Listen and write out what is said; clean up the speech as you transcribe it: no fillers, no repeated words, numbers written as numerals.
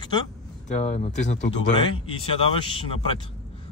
Тя е натисната от Добре, и сега даваш напред.